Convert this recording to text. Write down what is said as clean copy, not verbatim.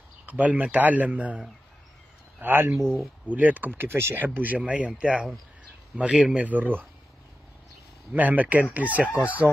قبل ما تعلم علموا ولادكم كيفاش يحبوا الجمعية متاعهم ما غير ما يضروها مهما كانت les circonstances.